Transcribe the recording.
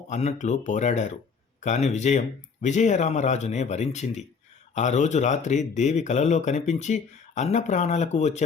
అన్నట్లు పోరాడారు. కాని విజయం విజయరామరాజునే వరించింది. ఆ రోజు రాత్రి దేవి కలలో కనిపించి అన్న ప్రాణాలకు వచ్చే